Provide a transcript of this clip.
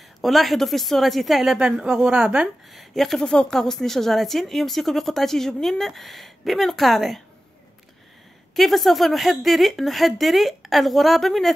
ألاحظ في الصورة ثعلبا وغرابا يقف فوق غصن شجرة يمسك بقطعة جبن بمنقاره. كيف سوف نحذر الغراب من